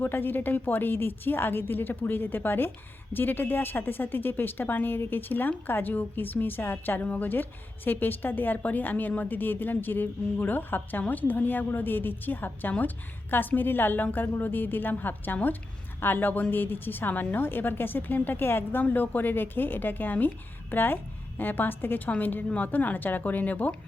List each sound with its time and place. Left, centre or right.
0.0 s a woman's voice: left